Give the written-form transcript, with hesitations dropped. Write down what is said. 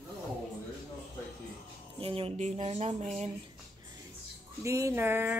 No, there's no spicy. Yan yung dinner namin. Dinner.